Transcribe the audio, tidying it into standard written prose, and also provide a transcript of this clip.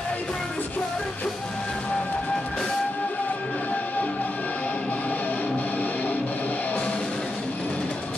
Through this.